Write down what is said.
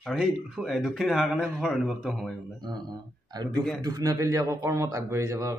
আৰু সেই দুখখিনি থকাৰ কাৰণে সুখৰ অনুভৱটো হয় বোলে। আৰু দুখ নাপালে আকৌ কৰ্মত আগবাঢ়ি যাব।